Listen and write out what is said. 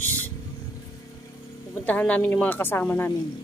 Pupuntahan namin yung mga kasama namin.